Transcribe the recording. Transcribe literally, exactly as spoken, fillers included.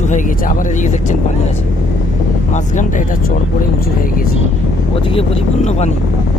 হয়ে গেছে। আবার এদিকে দেখছেন পানি আছে, মাঝখানটা এটা চর পড়ে উঁচু হয়ে গিয়েছে, ওদিকে পরিপূর্ণ পানি।